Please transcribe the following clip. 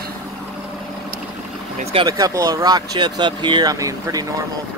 I mean, it's got a couple of rock chips up here. I mean, pretty normal.